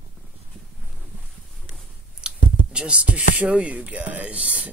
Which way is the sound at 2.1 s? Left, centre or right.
Centre.